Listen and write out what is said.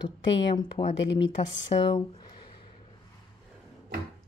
Do tempo, a delimitação.